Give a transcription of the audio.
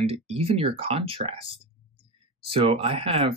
even your contrast. So I have